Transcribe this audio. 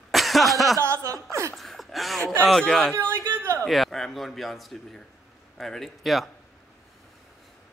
Oh, that's awesome. Ow. Oh, God. Really good though. Yeah. All right, I'm going beyond stupid here. All right, ready? Yeah.